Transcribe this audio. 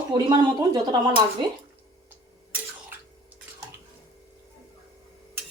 পরিমাণ মতন যতটা আমার লাগবে।